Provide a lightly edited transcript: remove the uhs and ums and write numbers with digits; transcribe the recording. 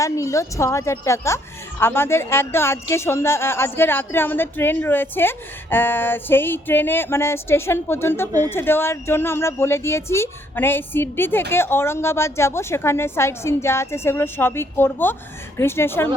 নিল 6000 টাকা। আমাদের একদম আজকে সন্ধ্যা, আজকে রাত্রে আমাদের ট্রেন রয়েছে, সেই ট্রেনে মানে স্টেশন পর্যন্ত পৌঁছে দেওয়ার জন্য আমরা বলে দিয়েছি। মানে শিরডি থেকে ঔরঙ্গাবাদ যাব, সেখানে সাইট সিন যা আছে সেগুলো সবই করব। কৃষ্ণেশ্বর।